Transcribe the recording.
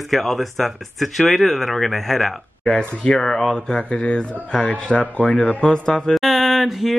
Let's get all this stuff situated and then we're gonna head out. Guys, so here are all the packages packaged up, going to the post office. And here